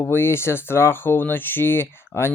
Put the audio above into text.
Побоїшся страху вночі, ані.